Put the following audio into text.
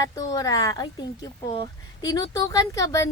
Tura. Ay, thank you po. Tinutukan ka ba?